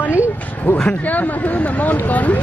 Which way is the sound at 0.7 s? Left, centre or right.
Left.